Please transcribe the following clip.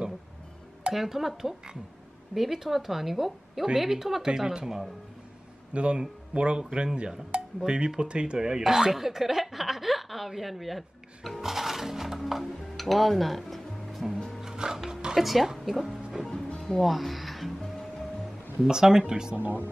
그냥 토마토? 응. Baby tomato 아니고? 이거 baby tomato잖아. Baby tomato. 근데 넌 뭐라고 그랬는지 알아? 뭐? Baby potato야 이랬어. 그래? 아, 미안 미안. Walnut. 응. 끝이야? 이거? 와. 발사믹도 있어 너.